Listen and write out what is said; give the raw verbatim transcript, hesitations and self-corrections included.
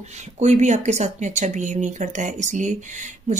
कोई भी आपके साथ में अच्छा बिहेव नहीं करता है। इसलिए मुझे।